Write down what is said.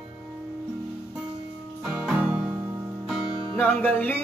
Nang galing.